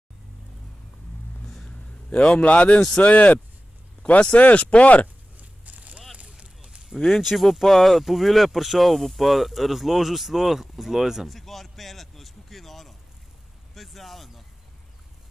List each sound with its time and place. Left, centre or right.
1.8 s a man's voice: left
4.0 s speech: left
4.4 s speech: left
5.4 s a sound: right
6.2 s vehicle: right
7.1 s speech: centre
11.2 s a sound: centre
13.7 s speech: centre